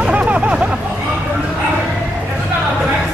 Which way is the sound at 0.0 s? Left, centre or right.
Centre.